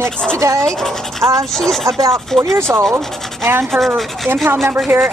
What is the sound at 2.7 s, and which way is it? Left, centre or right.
Speech, right.